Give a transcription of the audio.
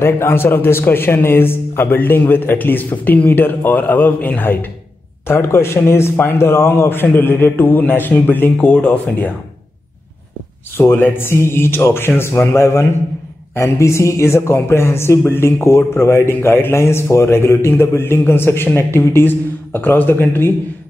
Correct answer of this question is a building with at least 15 meter or above in height. Third question is find the wrong option related to National Building Code of India. So let's see each options one by one. NBC is a comprehensive building code providing guidelines for regulating the building construction activities across the country.